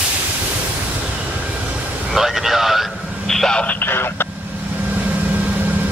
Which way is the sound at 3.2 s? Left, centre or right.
Centre.